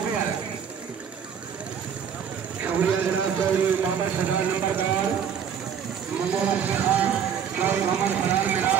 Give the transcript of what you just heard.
शुक्रिया जनाब चौधरी मोहम्मद फैजान नंबरदार मंगोला शेखा चौधरी मोहम्मद फरहान।